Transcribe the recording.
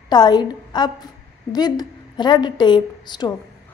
Tied up with red tape. Stop.